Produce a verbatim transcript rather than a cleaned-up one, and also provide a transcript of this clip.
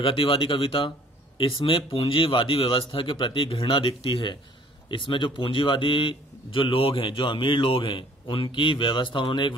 प्रगतिवादी कविता, इसमें पूंजीवादी व्यवस्था के प्रति घृणा दिखती है। इसमें जो पूंजीवादी जो लोग हैं, जो अमीर लोग हैं, उनकी व्यवस्था उन्होंने एक।